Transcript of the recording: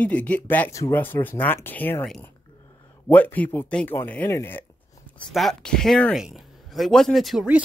Need to get back to wrestlers not caring what people think on the internet. Stop caring. It wasn't until recently.